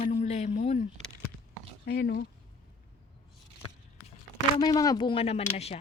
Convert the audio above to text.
Anong lemon? Ayan oh. Pero may mga bunga naman na siya.